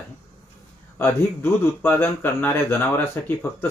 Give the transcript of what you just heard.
आहे. अधिक दूध उत्पादन करणाऱ्या जनावरांसाठी फक्त.